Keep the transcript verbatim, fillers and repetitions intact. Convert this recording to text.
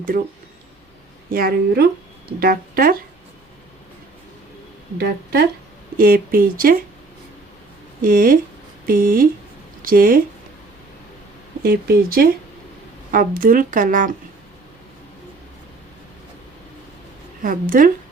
ಯಾರು ಇವರು? Doctor doctor A P J A P J A P J Abdul Kalam Abdul.